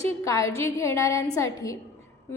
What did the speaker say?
काळजी घेणाऱ्यांसाठी.